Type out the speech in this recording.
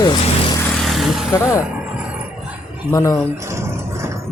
వస్తుంది. ఇక్కడ మనం.